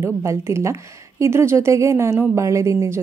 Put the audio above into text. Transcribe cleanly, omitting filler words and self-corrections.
ಬಲ್ತಿಲ್ಲ. ಇದ್ರ ಜೊತೆಗೆ ನಾನು ಬಾಳೆ ದಿಂಡಿನ ಜೊತೆ.